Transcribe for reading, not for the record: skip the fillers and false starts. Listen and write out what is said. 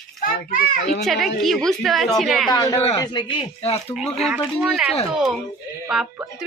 ইচ্ছাটা কি বুঝতে পারছি না। নাকি? এতগুলো কেক পাঠিয়ে এখন এত পাপা।